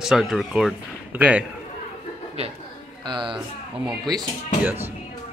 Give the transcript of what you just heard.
Start to record. Okay. Okay. One moment, please. Yes.